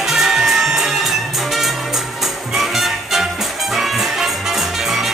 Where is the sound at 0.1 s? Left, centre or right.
Centre.